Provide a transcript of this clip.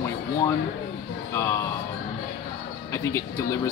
1. I think it delivers.